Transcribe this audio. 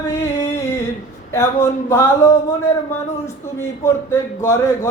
আলামিন, এমন ভালো মনের মানুষ তুমি প্রত্যেক ঘরে।